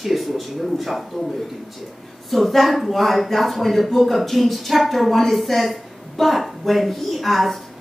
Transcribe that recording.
切所行的路上都没有定见。 So that's why in the book of James chapter 1 it says, "But when he asked,